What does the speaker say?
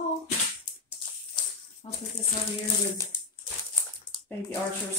I'll put this over here with Baby Archer's.